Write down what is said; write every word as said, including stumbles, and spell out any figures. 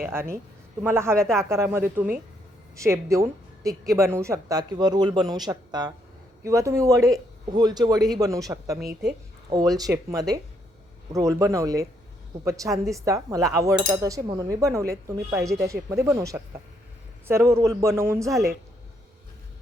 आणि तुम्हाला हव्या त्या आकारामध्ये तुम्ही शेप देऊन टिक्के बनवू शकता किंवा रोल बनवू शकता किंवा तुम्ही वडे, होलचे वडेही बनवू शकता. मी इथे ओव्हल शेपमध्ये रोल बनवले, खूपच छान दिसता, मला आवडतात असे म्हणून मी बनवले. तुम्ही पाहिजे त्या शेपमध्ये बनवू शकता. सर्व रोल बनवून झाले.